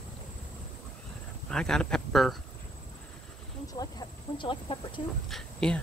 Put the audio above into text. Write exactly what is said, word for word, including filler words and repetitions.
I got a pepper. Wouldn't you like to have, wouldn't you like a pepper too? Yeah.